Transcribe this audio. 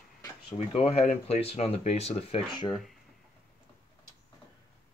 So we go ahead and place it on the base of the fixture.